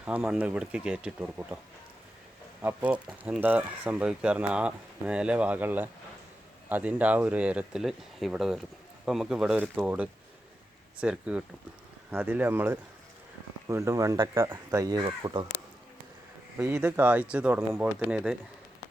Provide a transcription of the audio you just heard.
ആ മണ്ണ് ഇവിടേക്ക് കയറ്റിയിട്ട് കൊടുക്കും കേട്ടോ. അപ്പോൾ എന്താ സംഭവിക്കുക പറഞ്ഞാൽ ആ മേലെ ഭാഗമുള്ള അതിന്റെ ആ ഒരു ഉയരത്തിൽ ഇവിടെ വരും. അപ്പോൾ നമുക്ക് ഇവിടെ ഒരു തോട് ശരിക്ക് കിട്ടും. അതിൽ നമ്മൾ വീണ്ടും വെണ്ടക്ക തൈ വെക്കും കേട്ടോ. അപ്പോൾ ഇത് കായ്ച്ച് തുടങ്ങുമ്പോൾ തന്നെ ഇത്.